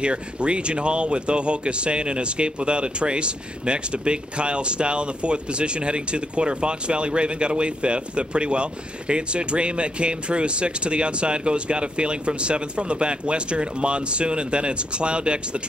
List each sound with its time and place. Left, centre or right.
0.0 s speech: right